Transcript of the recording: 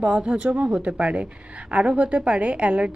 বদহজমও হতে পারে। আরও হতে পারে অ্যালার্জি।